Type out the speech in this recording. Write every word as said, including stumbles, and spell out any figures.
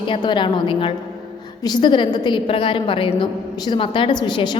ക്കാത്തവരാണോ നിങ്ങൾ? വിശുദ്ധ ഗ്രന്ഥത്തിൽ ഇപ്രകാരം പറയുന്നു. വിശുദ്ധ മത്തായിയുടെ സുവിശേഷം.